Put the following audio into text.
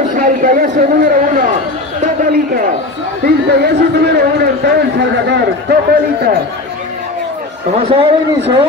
Al payaso número 1, Cocolito. El payaso número 1 en todo El Salvador, Cocolito. Vamos a dar inicio.